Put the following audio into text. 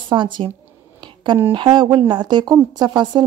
سنتيم. كنحاول نعطيكم التفاصيل.